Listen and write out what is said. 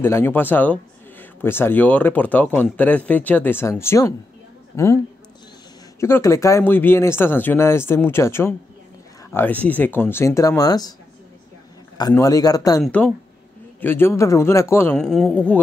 Del año pasado, pues salió reportado con 3 fechas de sanción. Yo creo que le cae muy bien esta sanción a este muchacho. A ver si se concentra más, a no alegar tanto. Yo me pregunto una cosa, un jugador.